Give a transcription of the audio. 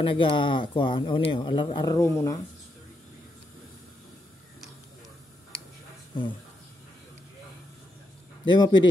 Naga kuan, o niyo, araro mo na. Di mo pwede.